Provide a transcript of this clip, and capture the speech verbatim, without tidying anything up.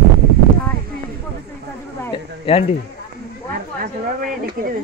Aunty.